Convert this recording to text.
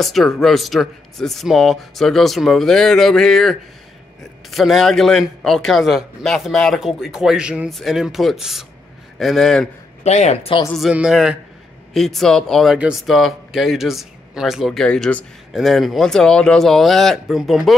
Roaster. It's small, so it goes from over there to over here, finagling all kinds of mathematical equations and inputs, and then bam, tosses in there, heats up, all that good stuff, gauges, nice little gauges, and then once it all does all that, boom, boom, boom.